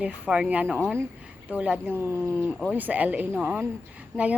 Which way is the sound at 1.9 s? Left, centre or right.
Right.